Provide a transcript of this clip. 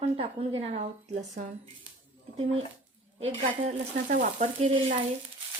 आपण टाकून घेणार आहोत लसण. इथे मी एक गाठा लसणाचा वापर केलेला आहे.